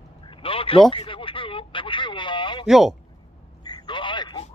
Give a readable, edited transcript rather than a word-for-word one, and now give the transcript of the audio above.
No, tak už mi volal. Jo. No ale.